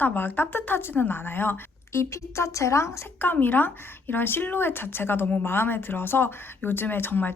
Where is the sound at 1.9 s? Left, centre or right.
Left.